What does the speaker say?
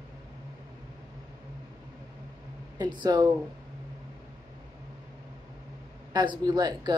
And so, as we let go